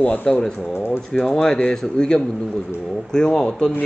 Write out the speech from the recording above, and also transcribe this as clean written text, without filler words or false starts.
왔다 그래서 그 영화에 대해서 의견 묻는 거죠. 그 영화 어떻니?